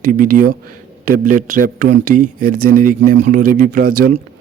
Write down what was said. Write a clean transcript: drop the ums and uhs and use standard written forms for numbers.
Video tablet RAB 20 এর generic name হলো rabeprazole.